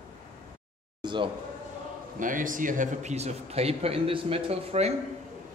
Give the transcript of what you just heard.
So, now you see I have a piece of paper in this metal frame.